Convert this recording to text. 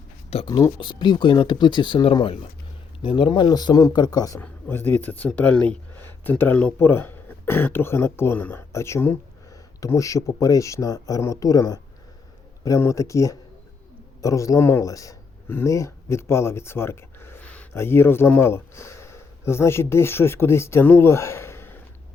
Так, ну, з плівкою на теплиці все нормально. Ненормально з самим каркасом. Ось дивіться, центральна опора трохи наклонена. А чому? Тому що поперечна арматурина прямо таки розламалась. Не відпала від сварки, а її розламало. Значить, десь щось кудись тянуло.